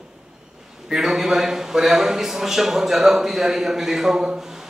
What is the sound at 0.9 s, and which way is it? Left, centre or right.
A man's voice, centre.